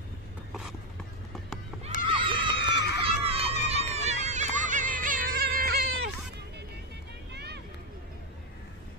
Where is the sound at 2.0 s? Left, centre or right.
Right.